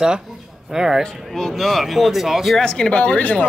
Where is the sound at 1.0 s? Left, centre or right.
Centre.